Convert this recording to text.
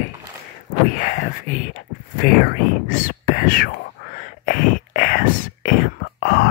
We have a very special ASMR.